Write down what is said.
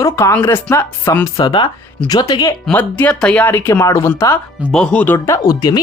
ಕಾಂಗ್ರೆಸ್ನ ಸಂಸದ, ಜೊತೆಗೆ ಮದ್ಯ ತಯಾರಿಕೆ ಮಾಡುವಂತಹ ಬಹುದೊಡ್ಡ ಉದ್ಯಮಿ.